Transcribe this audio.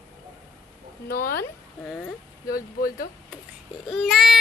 Non बोल तो। ना।